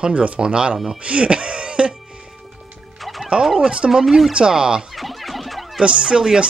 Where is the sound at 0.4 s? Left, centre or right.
Right.